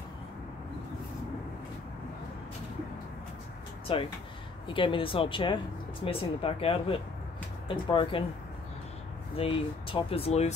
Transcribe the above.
So, he gave me this old chair. It's missing the back out of it. It's broken. The top is loose.